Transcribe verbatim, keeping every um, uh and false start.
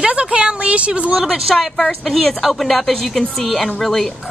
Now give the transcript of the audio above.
He does okay on leash. He was a little bit shy at first, but he has opened up, as you can see, and really